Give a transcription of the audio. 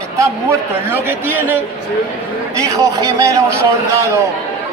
Estás muerto es lo que tiene, dijo Jimena un soldado.